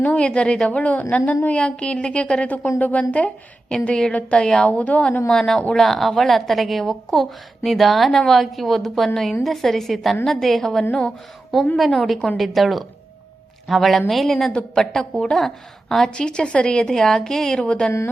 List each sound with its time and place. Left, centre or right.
0.0 s a woman's voice: left
5.3 s a woman's voice: centre